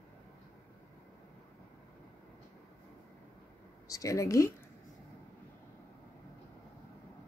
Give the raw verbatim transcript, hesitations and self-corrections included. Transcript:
Sekali lagi.